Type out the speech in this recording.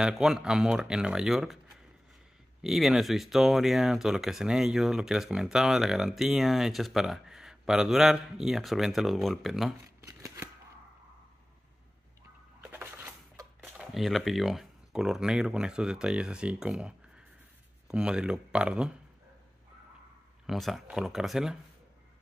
Con amor en Nueva York. Y viene su historia, todo lo que hacen ellos, lo que les comentaba, la garantía, hechas para durar y absorbente a los golpes, ¿no? Ella la pidió color negro con estos detalles así como de leopardo. Vamos a colocársela.